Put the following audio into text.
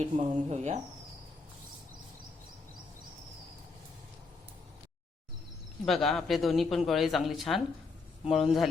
पीठ मळून घेऊया. बघा, आपले दोन्ही पण गोळे चांगले छान मळून झाले.